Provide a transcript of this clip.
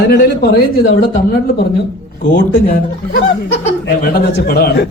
അതിനിടയിൽ പറയുകയും ചെയ്തു, അവിടെ തമിഴ്നാട്ടിൽ പറഞ്ഞു കോട്ട് ഞാൻ വേണ്ടെന്ന് വെച്ച പടമാണ്.